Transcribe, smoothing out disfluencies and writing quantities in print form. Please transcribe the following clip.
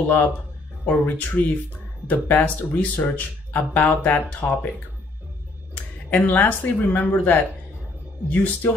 Up or retrieve the best research about that topic. And lastly, remember that you still